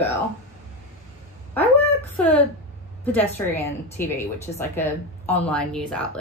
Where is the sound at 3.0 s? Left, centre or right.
Centre.